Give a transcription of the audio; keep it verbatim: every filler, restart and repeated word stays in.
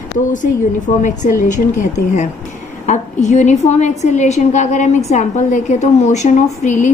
तो उसे uniform acceleration कहते हैं। अब यूनिफॉर्म एक्सेलरेशन का अगर हम एग्जांपल देखें तो motion of freely.